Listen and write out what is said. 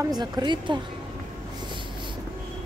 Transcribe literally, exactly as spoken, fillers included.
Там закрыто.